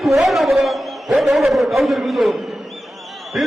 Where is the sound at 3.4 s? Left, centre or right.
Centre.